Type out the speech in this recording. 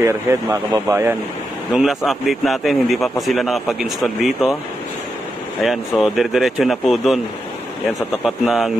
Head mga kababayan. Nung last update natin, hindi pa sila nakapag-install dito. Ayan, so dire-diretso na po doon. Ayan, sa tapat ng